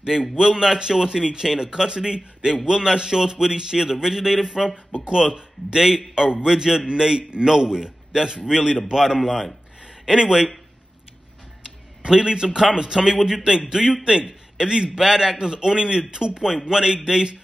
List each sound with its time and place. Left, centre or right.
0.0 s a man's voice: centre
12.1 s a man's voice: right